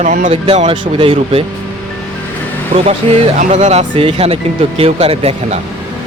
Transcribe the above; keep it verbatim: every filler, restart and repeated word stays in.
অন্য দিক দিয়ে অনেক সুবিধা ইউরোপে। প্রবাসী আমরা যারা আছি এখানে কিন্তু কেউ কারে দেখে না।